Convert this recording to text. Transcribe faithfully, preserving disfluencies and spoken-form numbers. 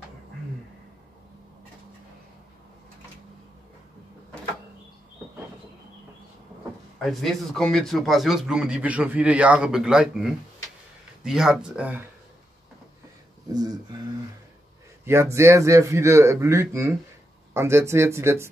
Als nächstes kommen wir zur Passionsblume, die wir schon viele Jahre begleiten. Die hat, äh, die hat sehr, sehr viele Blütenansätze jetzt die letzten.